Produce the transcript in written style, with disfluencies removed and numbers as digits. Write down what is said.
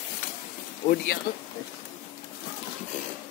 ഓടിയാണ്.